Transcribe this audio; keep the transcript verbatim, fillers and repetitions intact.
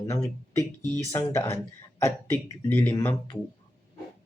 Ng tig-iisang daan at tig-lilimampu.